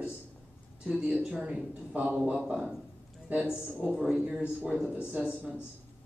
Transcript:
To the attorney to follow up on. That's over a year's worth of assessments.